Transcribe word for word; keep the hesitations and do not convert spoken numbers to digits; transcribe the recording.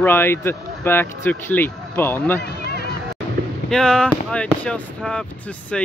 Ride back to Klippan. Yeah, I just have to say.